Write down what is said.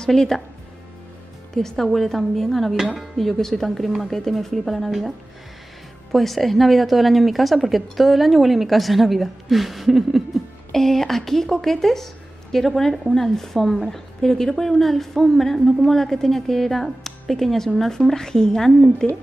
Velita, que esta huele tan bien a Navidad, y yo que soy tan crismaquete me flipa la Navidad. Pues es Navidad todo el año en mi casa, porque todo el año huele en mi casa a Navidad. Aquí, coquetes, quiero poner una alfombra, pero quiero poner una alfombra no como la que tenía, que era pequeña, sino una alfombra gigante.